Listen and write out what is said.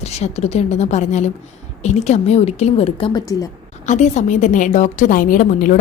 ശത്രുതയുണ്ടെന്ന് പറഞ്ഞാലും എനിക്ക് അമ്മയെ ഒരിക്കലും വെറുക്കാൻ പറ്റില്ല. അതേസമയം തന്നെ ഡോക്ടർ നയനയുടെ മുന്നിലൂടെ